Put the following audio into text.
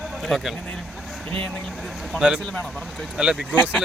Okay. ഇനി എന്തെങ്കിലും പുതിയ കോൺട്രവേഴ്സിയിൽ വേണോ? പറഞ്ഞു ചോദിച്ചു. അല്ല, ബിഗ് ബോസിൽ.